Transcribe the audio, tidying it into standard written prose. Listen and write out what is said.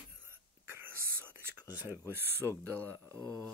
Красоточка. Смотри, какой сок дала. О.